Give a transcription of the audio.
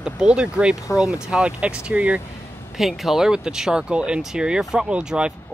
The Boulder Gray Pearl metallic exterior paint color with the charcoal interior, front wheel drive.